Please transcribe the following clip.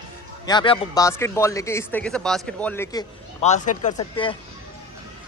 यहाँ पे आप बास्केटबॉल लेके इस तरीके से बास्केटबॉल लेके बास्केट कर सकते हैं।